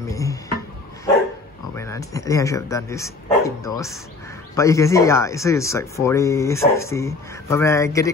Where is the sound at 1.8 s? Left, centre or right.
Centre.